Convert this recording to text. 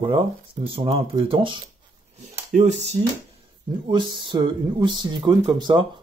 Voilà, cette notion-là un peu étanche. Et aussi une housse silicone comme ça.